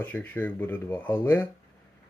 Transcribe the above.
Якщо їх буде два. Але.